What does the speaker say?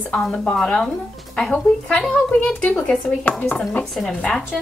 On the bottom. I kind of hope we get duplicates so we can do some mixing and matching.